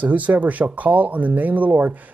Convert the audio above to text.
So whosoever shall call on the name of the Lord